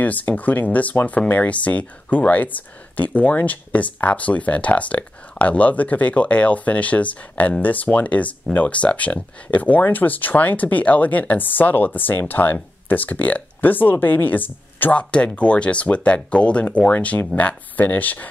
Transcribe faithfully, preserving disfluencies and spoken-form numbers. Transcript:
Including this one from Mary C, who writes, "The orange is absolutely fantastic. I love the Kaweco A L finishes, and this one is no exception. If orange was trying to be elegant and subtle at the same time, this could be it. This little baby is drop dead gorgeous with that golden orangey matte finish.